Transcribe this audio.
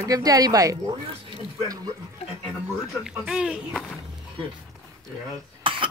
Give Daddy a bite. Warriors and emerge unscathed? Yes.